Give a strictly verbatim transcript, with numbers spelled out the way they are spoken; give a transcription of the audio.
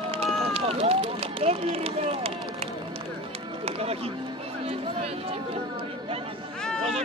Dobij rywala!